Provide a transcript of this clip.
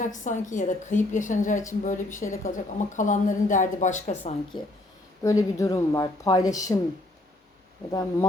Sanki ya da kayıp yaşanacağı için böyle bir şeyle kalacak ama kalanların derdi başka sanki. Böyle bir durum var. Paylaşım ya da.